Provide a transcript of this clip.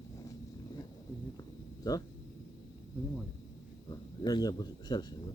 Co? No nie moje. Nie, nie, bo szersze, no.